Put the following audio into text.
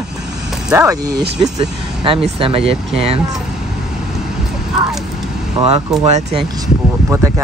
Dehogy is, biztos, nem hiszem egyébként. Alkoholt ilyen kis.